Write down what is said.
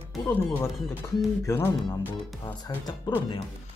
불었는 것 같은데 큰 변화는 안 보여. 아, 살짝 불었네요.